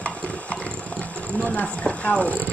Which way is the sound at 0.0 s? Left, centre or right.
Left.